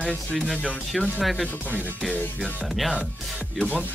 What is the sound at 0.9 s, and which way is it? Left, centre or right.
Speech, centre.